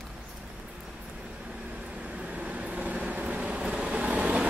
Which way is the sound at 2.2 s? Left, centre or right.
Centre.